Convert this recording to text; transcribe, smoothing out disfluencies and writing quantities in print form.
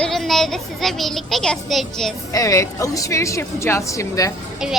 Ürünleri de size birlikte göstereceğiz. Evet, alışveriş yapacağız şimdi. Evet.